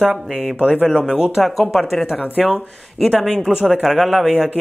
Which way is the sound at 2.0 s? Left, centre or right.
Centre.